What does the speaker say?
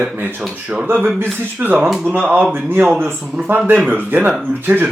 Etmeye çalışıyor orada ve biz hiçbir zaman buna abi niye alıyorsun bunu falan demiyoruz. Genel ülkece.